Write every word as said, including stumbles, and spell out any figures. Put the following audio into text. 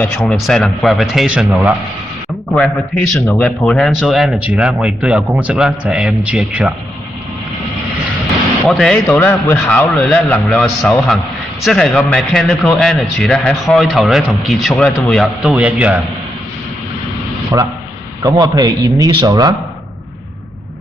重力勢能 gravitational 啦。咁 gravitational 嘅 potential energy 咧，我亦都有公式啦，就係 M G H 啦。我哋喺呢度咧會考慮咧能量嘅守恆，即係個 mechanical energy 咧喺開頭咧同結束咧都會有都會一樣。好啦，咁我譬如 initial 啦。